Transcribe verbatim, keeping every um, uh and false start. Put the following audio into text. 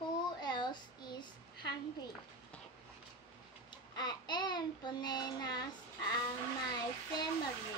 Who else is hungry? I am. Bananas are my family.